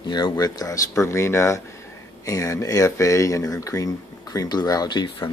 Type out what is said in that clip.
You know, with spirulina and AFA and green blue algae from